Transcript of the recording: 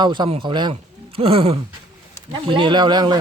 ซ้ำข้าวแลง กินนี่แล้วแลงเลย